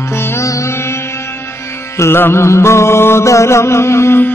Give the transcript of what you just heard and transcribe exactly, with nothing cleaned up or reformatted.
Lambodaram.